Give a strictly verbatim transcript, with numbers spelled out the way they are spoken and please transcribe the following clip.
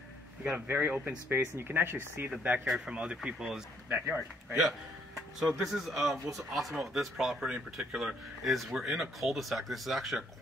You got a very open space, and you can actually see the backyard from other people's backyard, right? Yeah. So this is um, what's awesome about this property in particular is we're in a cul-de-sac. This is actually a